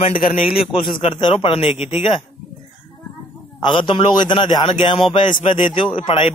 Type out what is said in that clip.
करने के लिए कोशिश करते रहो पढ़ने की, ठीक है। अगर तुम लोग इतना ध्यान गेमों पे इस पे देते हो, पढ़ाई।